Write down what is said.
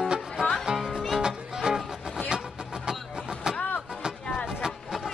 Huh? You? Oh, yeah, that's right.